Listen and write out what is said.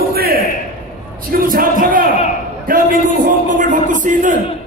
선거에 지금 좌파가 대한민국 헌법을 바꿀 수 있는.